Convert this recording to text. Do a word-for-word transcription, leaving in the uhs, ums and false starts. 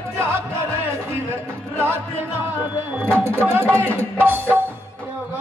क्या करे दिन रात ना रे। क्या होगा?